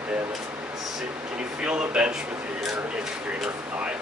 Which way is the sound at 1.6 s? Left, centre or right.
Right.